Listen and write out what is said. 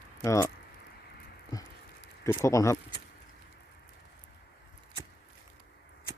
ก็ จุดครบก่อนครับ